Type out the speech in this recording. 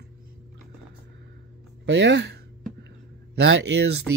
But yeah, that is the